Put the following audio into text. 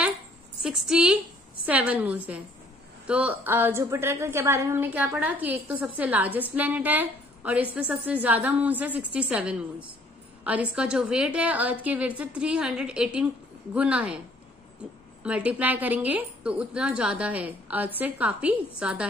67 moons है। तो Jupiter के बारे में हमने क्या पढ़ा कि एक तो सबसे लार्जेस्ट प्लेनेट है और इस पे सबसे ज्यादा मून्स है 67 मून्स, और इसका जो वेट है अर्थ के वेट से 318 गुना है। मल्टीप्लाई करेंगे तो उतना ज्यादा है, अर्थ से काफी ज्यादा।